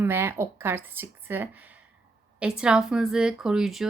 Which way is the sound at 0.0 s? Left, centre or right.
Centre.